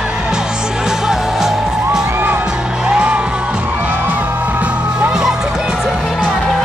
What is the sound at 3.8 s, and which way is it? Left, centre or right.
Music, right.